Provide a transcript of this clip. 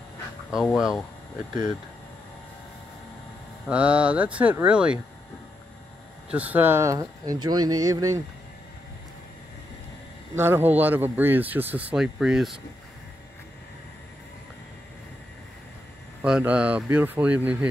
Oh well, it did. That's it, really. Just enjoying the evening. Not a whole lot of a breeze, just a slight breeze. But beautiful evening here.